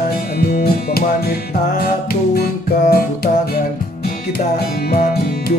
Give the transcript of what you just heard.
Ano pa man it aton kabutangan, kita in matindog.